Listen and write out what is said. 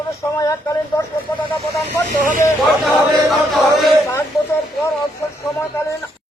সময় এককালীন 10 লক্ষ টাকা প্রদান করতে হবে। 5 বছর পর অবসর সময়কালীন।